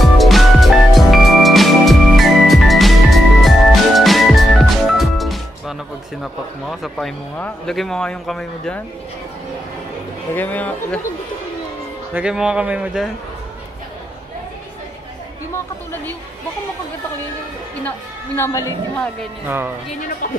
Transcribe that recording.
Paano pag sinapak mo? Sapain mo nga. Lagay mo nga yung kamay mo dyan. Lagay mo nga kamay mo dyan. Yung mga katulad yung, baka makagat ako yun yung minamaliit yung mga ganyan. Oo. Yan yung.